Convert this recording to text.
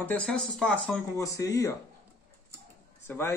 Aconteceu essa situação aí com você aí, ó. Você vai